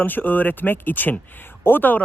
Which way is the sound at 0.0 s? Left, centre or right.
Left.